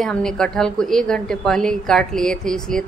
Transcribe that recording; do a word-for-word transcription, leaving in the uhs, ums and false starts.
हमने कटहल को एक घंटे पहले ही काट लिए थे, इसलिए।